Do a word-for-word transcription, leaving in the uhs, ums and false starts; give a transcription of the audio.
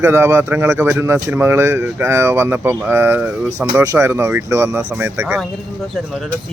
കഥാപാത്രങ്ങളൊക്കെ വരുന്ന സിനിമകൾ വന്നപ്പം ആ, സന്തോഷമായിരുന്നോ വീട്ടിൽ വന്ന സമയത്തൊക്കെ? ആ, ഭയങ്കര സന്തോഷമായിരുന്നു. ഓരോരോ.